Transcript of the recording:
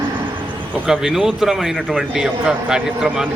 ఒక వినూత్నమైనటువంటి యొక్క కార్యక్రమాన్ని.